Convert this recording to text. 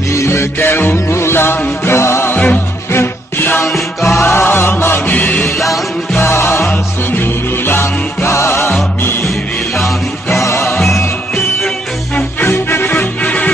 නිල කැවුණු ලංකා, ලංකා මගේ ලංකා, සුඳුරු ලංකා, මිහිරි ලංකා.